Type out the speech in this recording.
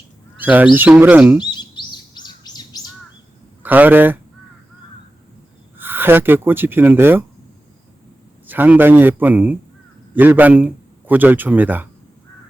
자, 이 식물은 가을에 하얗게 꽃이 피는데요. 상당히 예쁜 일반 구절초입니다.